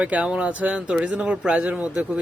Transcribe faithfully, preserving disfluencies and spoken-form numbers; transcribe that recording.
কেমন আছেন? তো রিজনেবল প্রাইসের মধ্যে খুবই।